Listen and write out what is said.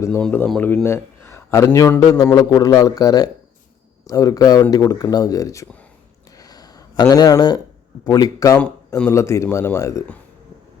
വരുന്നതുകൊണ്ട് നമ്മൾ പിന്നെ അറിഞ്ഞുകൊണ്ട് നമ്മളെ കൂടെയുള്ള ആൾക്കാരെ അവർക്ക് ആ വണ്ടി കൊടുക്കണ്ടെന്ന് വിചാരിച്ചു. അങ്ങനെയാണ് പൊളിക്കാം എന്നുള്ള തീരുമാനമായത്.